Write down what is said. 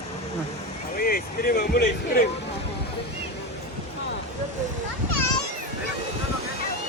Ice cream, Amul ice cream.